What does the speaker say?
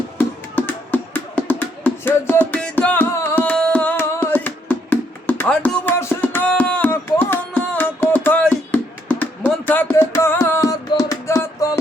সে যদি যায় হাঁটু বসে না কোনো কথাই, মন থাকে তার দরগা।